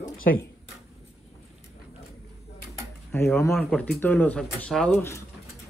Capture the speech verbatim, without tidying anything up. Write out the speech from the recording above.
Sí. Ahí vamos al cuartito de los acusados.